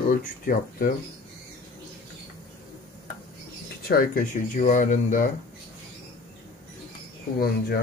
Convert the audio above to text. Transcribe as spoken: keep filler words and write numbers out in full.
Ölçüt yaptım. iki çay kaşığı civarında kullanacağım.